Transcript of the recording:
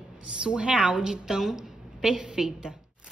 Surreal de tão perfeita.